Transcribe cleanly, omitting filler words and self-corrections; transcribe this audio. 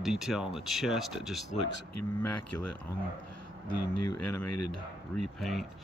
Detail on the chest, it just looks immaculate on the new animated repaint.